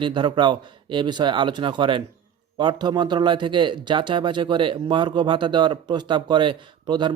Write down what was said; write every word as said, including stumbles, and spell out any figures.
নির্ধারকরাও এ বিষয়ে আলোচনা করেন। অর্থ মন্ত্রণালয় থেকে যাচাই বাছাই করে মহার্ঘ ভাতা দেওয়ার প্রস্তাব করে প্রধান।